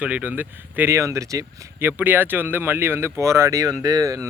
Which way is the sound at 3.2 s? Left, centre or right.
Right.